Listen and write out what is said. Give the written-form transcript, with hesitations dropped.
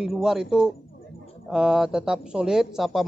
Di luar itu tetap solid, siapa.